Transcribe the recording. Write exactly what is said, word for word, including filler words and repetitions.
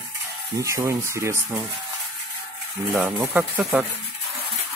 Ничего интересного. Да, ну как-то так.